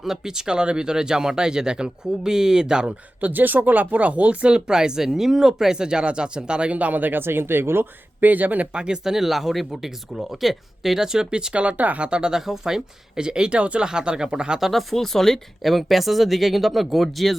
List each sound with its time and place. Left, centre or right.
0.0 s speech: centre
3.2 s speech: right
8.7 s speech: centre
14.6 s speech: centre